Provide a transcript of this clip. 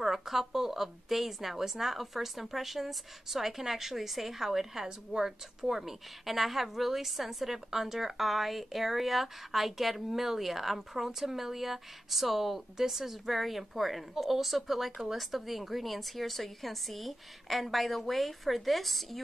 For a couple of days now. It's not a first impressions, so I can actually say how it has worked for me. And I have really sensitive under eye area. I get milia. I'm prone to milia, so this is very important. I'll also put like a list of the ingredients here so you can see. And by the way, for this, you